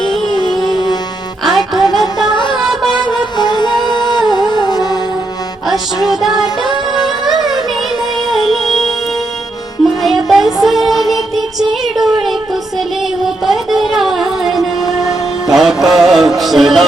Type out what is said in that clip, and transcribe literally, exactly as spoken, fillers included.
आठवता बालपण, अश्रू दाटले नयनी, माया पसरली तिचे डोळे पुसले हो पदरान. टाका.